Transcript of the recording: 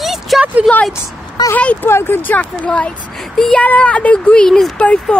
These traffic lights, I hate broken traffic lights. The yellow and the green is both for